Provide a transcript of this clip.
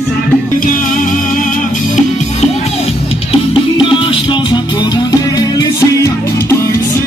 Gostosa toda delicinha.